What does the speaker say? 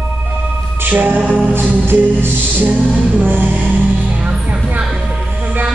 Travel to distant land. Count, count, count. Your foot doesn't come down.